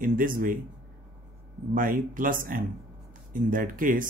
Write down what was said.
In this way by plus m. In that case,